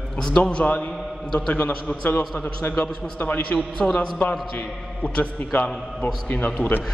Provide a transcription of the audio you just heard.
zdążali do tego naszego celu ostatecznego, abyśmy stawali się coraz bardziej uczestnikami boskiej natury.